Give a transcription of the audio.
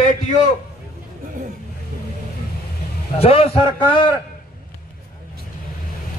बेटियों, जो सरकार।